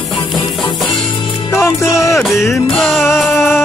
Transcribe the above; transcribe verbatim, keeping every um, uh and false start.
当作面。